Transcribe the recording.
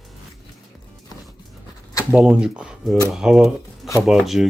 Baloncuk, hava kabarcığı.